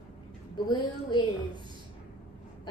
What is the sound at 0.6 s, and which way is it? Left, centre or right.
Speech, centre.